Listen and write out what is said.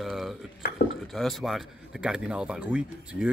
Het huis waar de kardinaal van Roey zijn jeugd.